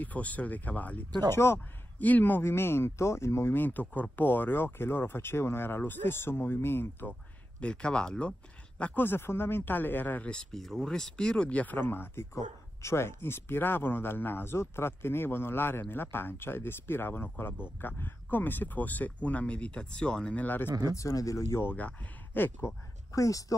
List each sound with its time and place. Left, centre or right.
0.0 s a man's voice: centre
1.3 s speech: left
2.0 s a man's voice: left
7.6 s speech: centre
8.9 s a man's voice: left
10.3 s a man's voice: centre; by 20.7 s left
20.9 s speech: left
21.7 s a man's voice: left
23.1 s speech: left